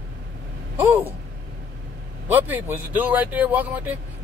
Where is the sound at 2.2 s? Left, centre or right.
Centre.